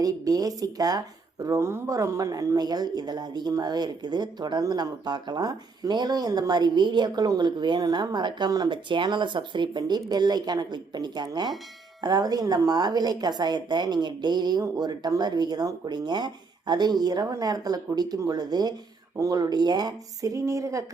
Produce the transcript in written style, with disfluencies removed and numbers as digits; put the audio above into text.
பேசிக்காக ரொம்ப ரொம்ப நன்மைகள் இதில் அதிகமாகவே இருக்குது. தொடர்ந்து நம்ம பார்க்கலாம். மேலும் இந்த மாதிரி வீடியோக்கள் உங்களுக்கு வேணும்னா மறக்காமல் நம்ம சேனலை சப்ஸ்கிரைப் பண்ணி பெல் ஐக்கானை கிளிக் பண்ணிக்காங்க. அதாவது இந்த மாவிலை கஷாயத்தை நீங்கள் டெய்லியும் ஒரு டம்ளர் விகிதம் குடிங்க. அதுவும் இரவு நேரத்தில் குடிக்கும் பொழுது உங்களுடைய சிறுநீரக